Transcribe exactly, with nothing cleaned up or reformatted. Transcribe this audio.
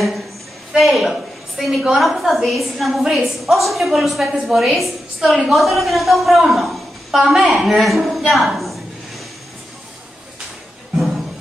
Θέλω στην εικόνα που θα δεις να μου βρεις όσο πιο πολλούς παίκτες μπορείς στο λιγότερο δυνατό χρόνο. Πάμε! Ναι. Για να δούμε.